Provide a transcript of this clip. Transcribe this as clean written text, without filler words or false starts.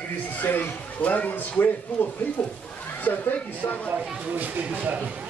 It is to see Lavallin Square full of people. So thank you so much to really see this happen.